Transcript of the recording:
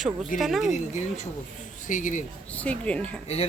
সবুজ, তাই না? গ্রিন, গ্রিন সবুজ, sea green. Sea green, হ্যাঁ। এই যে।